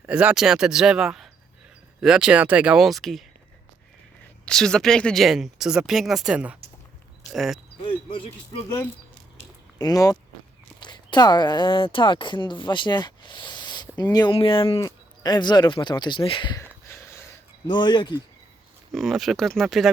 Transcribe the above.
Zobaczcie na te drzewa. Zobaczcie na te gałązki. Cóż za piękny dzień, co za piękna scena. Hej, masz jakiś problem? No tak, no właśnie nie umiem wzorów matematycznych. No a jaki? Na przykład na